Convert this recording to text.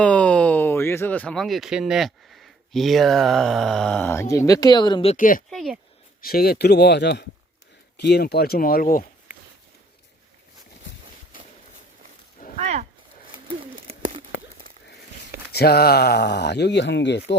예서가 3한 개 캤네. 이야, 이제 몇 개야, 그럼 몇 개? 세 개. 세 개 들어봐. 자, 뒤에는 빨지 말고. 아야. 자, 여기 한 개, 또.